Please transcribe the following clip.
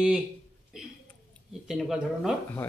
তেনেকুৱা ধৰণৰ।